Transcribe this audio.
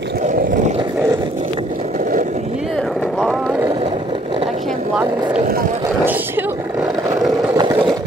Yeah, vlog. I can't vlog and skateboard. Shoot.